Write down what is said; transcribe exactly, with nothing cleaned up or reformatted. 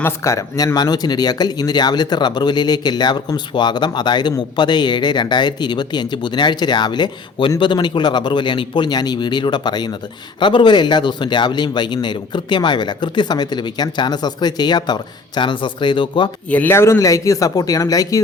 നമസ്കാരം, ഞാൻ മനോജ് നെടിയാക്കൽ. ഇന്ന് രാവിലത്തെ റബ്ബർ വിലയിലേക്ക് എല്ലാവർക്കും സ്വാഗതം. അതായത് മുപ്പത് ഏഴ് രണ്ടായിരത്തി ഇരുപത്തി അഞ്ച് ബുധനാഴ്ച രാവിലെ ഒൻപത് മണിക്കുള്ള റബ്ബർ വിലയാണ് ഇപ്പോൾ ഞാൻ ഈ വീഡിയോയിലൂടെ പറയുന്നത്. റബ്ബർ വില എല്ലാ ദിവസവും രാവിലെയും വൈകുന്നേരവും കൃത്യമായ വില കൃത്യസമയത്ത് ലഭിക്കാൻ ചാനൽ സബ്സ്ക്രൈബ് ചെയ്യാത്തവർ ചാനൽ സബ്സ്ക്രൈബ് ചെയ്ത് നോക്കുക. എല്ലാവരും ഒന്ന് ലൈക്ക് ചെയ്ത് സപ്പോർട്ട് ചെയ്യണം. ലൈക്ക് ചെയ്ത്.